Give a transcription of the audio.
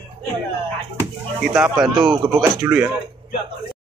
Kita bantu gebuk es dulu ya.